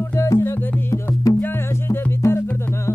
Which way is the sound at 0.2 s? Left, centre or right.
Left.